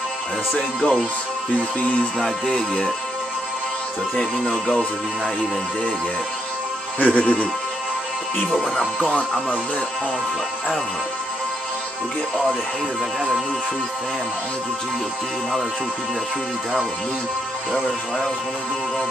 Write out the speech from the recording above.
I didn't say ghost. He's not dead yet. So it can't be no ghost if he's not even dead yet. Even when I'm gone, I'ma live on forever. Forget all the haters. I got a new true fam, my angel G.O.D. and all the true people that truly down with me. Whatever else wanna do, go.